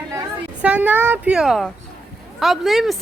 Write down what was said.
Sen ne yapıyorsun? Ablayı mı?